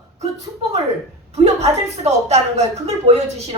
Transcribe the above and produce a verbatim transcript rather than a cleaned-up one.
그 축복을 부여받을 수가 없다는 거예요. 그걸 보여주시는.